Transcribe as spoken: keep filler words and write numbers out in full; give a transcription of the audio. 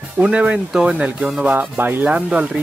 Un evento en el que uno va bailando al ritmo.